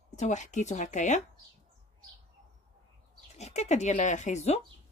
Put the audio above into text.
تا هو حكيته هكايا الحكاكه ديال خيزو.